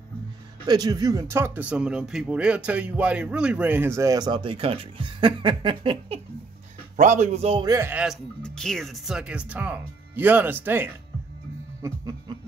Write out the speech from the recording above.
Bet you if you can talk to some of them people, they'll tell you why they really ran his ass out their country. Probably was over there asking the kids to suck his tongue. You understand?